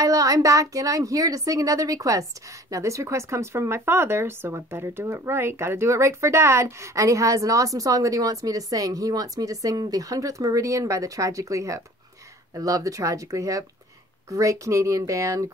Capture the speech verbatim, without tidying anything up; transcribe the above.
I'm back and I'm here to sing another request. Now this request comes from my father, so I better do it right. Gotta do it right for Dad. And he has an awesome song that he wants me to sing. He wants me to sing The Hundredth Meridian by the Tragically Hip. I love the Tragically Hip. Great Canadian band.